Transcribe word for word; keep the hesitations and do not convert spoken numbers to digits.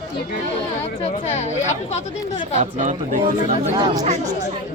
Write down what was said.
আচ্ছা আচ্ছা, আপনি কতদিন ধরে পাচ্ছেন? আপনারা তো দেখতেছেন আমরা।